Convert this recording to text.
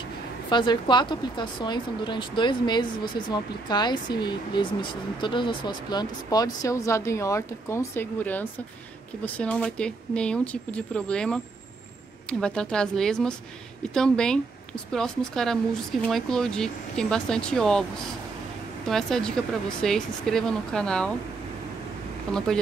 Fazer 4 aplicações, então durante 2 meses vocês vão aplicar esse lesmicida em todas as suas plantas. Pode ser usado em horta com segurança, que você não vai ter nenhum tipo de problema. Vai tratar as lesmas e também os próximos caramujos que vão eclodir, que tem bastante ovos. Então essa é a dica pra vocês, se inscreva no canal para não perder.